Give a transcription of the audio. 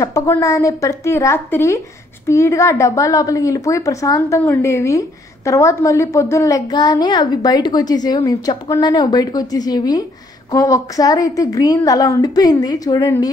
చెప్పకుండానే ప్రతి రాత్రి స్పీడ్గా డబ్బా లోపలికి వెళ్ళిపోయి ప్రశాంతంగా ఉండేవి. తర్వాత మళ్ళీ పొద్దున్న లెగ్గానే అవి బయటకు వచ్చేసేవి, మేము చెప్పకుండానే అవి బయటకు వచ్చేసేవి. ఒకసారి అయితే గ్రీన్ అలా ఉండిపోయింది చూడండి.